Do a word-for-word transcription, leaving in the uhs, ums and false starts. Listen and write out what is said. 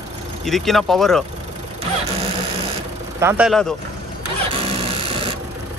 ಇದಕ್ಕಿನ power ತಾಂತ ಇಲ್ಲ ಅದು.